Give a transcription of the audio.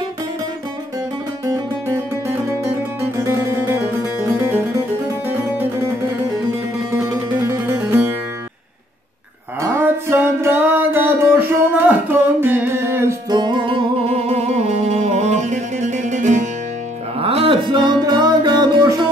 Kad sam draga došao na to mjesto, kad sam draga došao.